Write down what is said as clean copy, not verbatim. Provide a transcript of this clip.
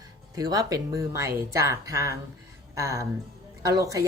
ถือว่าเป๋นมือใหม่จากทางอโรคย